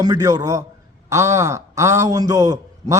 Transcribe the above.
ಕಮಿಟಿಯವರು ಆ ಒಂದು.